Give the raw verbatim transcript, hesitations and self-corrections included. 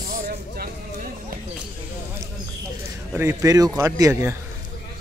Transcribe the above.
अरे ये पेड़ को काट दिया गया।